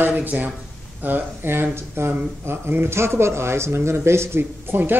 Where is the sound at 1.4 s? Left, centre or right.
Right.